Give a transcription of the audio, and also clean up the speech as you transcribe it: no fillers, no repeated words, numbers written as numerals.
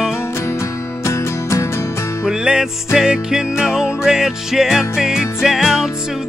Well, let's take an old red Chevy down to